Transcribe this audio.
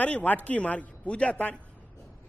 મારી, વાટકી મારી, પૂજા તારી.